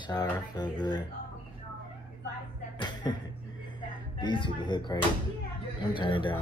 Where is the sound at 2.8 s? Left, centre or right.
Centre.